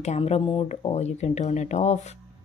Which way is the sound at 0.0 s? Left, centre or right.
Left.